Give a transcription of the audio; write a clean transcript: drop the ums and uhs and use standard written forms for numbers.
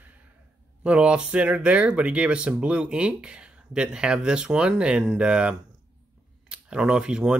A little off-centered there, but he gave us some blue ink. Didn't have this one, and I don't know if he's won.